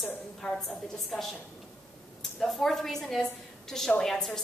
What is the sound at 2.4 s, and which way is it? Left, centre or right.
A woman's voice, centre.